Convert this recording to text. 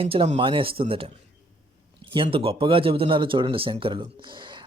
మానేస్తుందట. ఎంత గొప్పగా చెబుతున్నారో చూడండి శంకరులు.